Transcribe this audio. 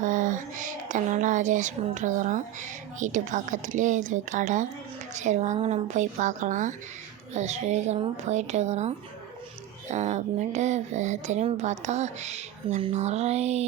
இத்தனை நாளாக அட்ஜஸ்ட் பண்ணிட்டுருக்குறோம். வீட்டு பக்கத்துலேயே இது கடை. சரி வாங்க நம்ம போய் பார்க்கலாம். இப்போ சீக்கிரமாக போயிட்டுருக்குறோம். அப்புறமேட்டு திரும்பி பார்த்தா இங்கே நிறைய.